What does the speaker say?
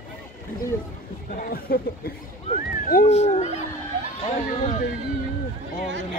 Casi gol del Guille.